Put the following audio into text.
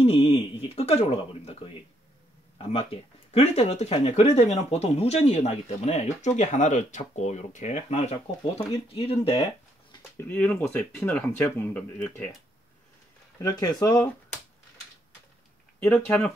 핀이 이게 끝까지 올라가 버립니다. 거의 안 맞게. 그럴 때는 어떻게 하냐. 그래 되면은 보통 누전이 일어나기 때문에 이쪽에 하나를 잡고 이렇게 하나를 잡고 보통 이런데 이런 곳에 핀을 한번 재보는 겁니다. 이렇게 해서 이렇게 하면.